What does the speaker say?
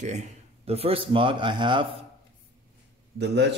Okay, the first mug I have, the